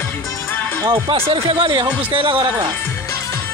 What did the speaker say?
Ó, o parceiro chegou ali, vamos buscar ele agora lá.